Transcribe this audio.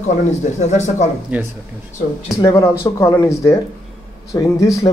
Colon is there. So that's the colon. Yes, sir. Yes. So this level also colon is there. So in this level.